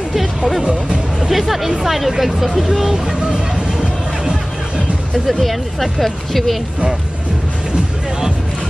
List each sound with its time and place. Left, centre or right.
0.7 s speech: right
1.3 s speech: centre
4.2 s music: centre
5.1 s speech: centre